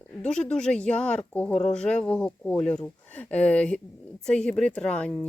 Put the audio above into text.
Дуже-дуже яркого рожевого кольору. Цей гібрид ранній.